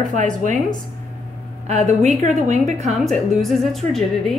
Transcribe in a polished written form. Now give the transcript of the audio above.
Butterfly's wings. The weaker the wing becomes, it loses its rigidity.